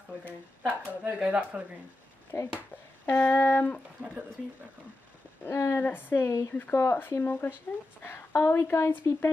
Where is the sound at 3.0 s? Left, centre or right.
Left.